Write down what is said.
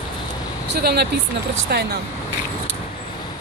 Что там написано? Прочитай нам.